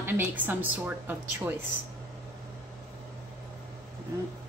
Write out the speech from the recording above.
To make some sort of choice.